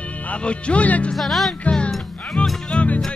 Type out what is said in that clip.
Abuchulla Chusaranca. Hamunchu nombre.